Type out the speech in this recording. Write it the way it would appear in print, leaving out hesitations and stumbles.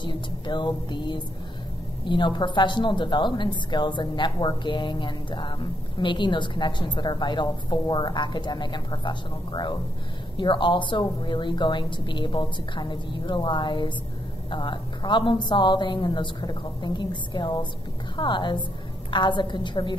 You to build these, professional development skills and networking and making those connections that are vital for academic and professional growth. You're also really going to be able to kind of utilize problem solving and those critical thinking skills, because as a contributor